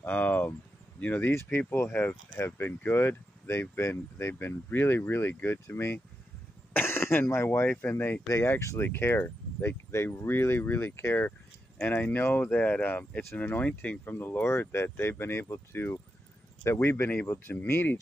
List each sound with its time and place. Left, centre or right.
0.0 s speech: left